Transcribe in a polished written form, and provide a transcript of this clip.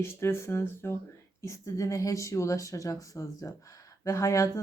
Değiştirirsiniz diyor. İstediğine her şeye ulaşacaksınız diyor. Ve hayatın.